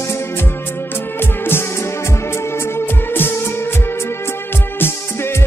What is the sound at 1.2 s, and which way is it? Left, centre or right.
Music, left.